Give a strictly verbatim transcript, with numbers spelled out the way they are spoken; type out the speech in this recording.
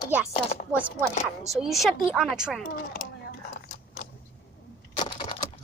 Yes, that's what's what happened. So you should eat on a train.